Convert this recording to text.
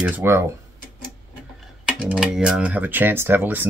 As well. When we have a chance to have a listen.